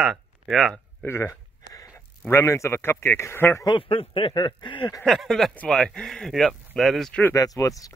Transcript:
Yeah. There's a remnants of a cupcake are over there. That's why. Yep, that is true. That's what's